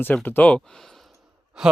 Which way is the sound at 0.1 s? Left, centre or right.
Left.